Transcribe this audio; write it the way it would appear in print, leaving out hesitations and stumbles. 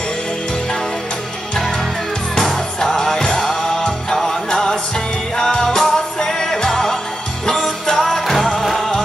ささやかな幸せは歌。